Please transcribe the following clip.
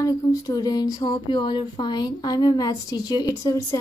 Assalamualaikum students, hope you all are fine. I'm your maths teacher. It's our